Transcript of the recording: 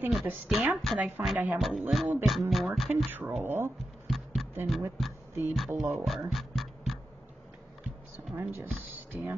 With the stamp, because I find I have a little bit more control than with the blower. So I'm just stamping.